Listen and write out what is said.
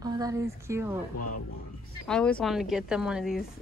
Oh, that is cute. Wild ones. I always wanted to get them one of these.